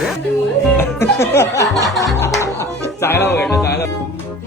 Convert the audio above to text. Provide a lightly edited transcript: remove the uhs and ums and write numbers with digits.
चांगला पकडला, चांगला.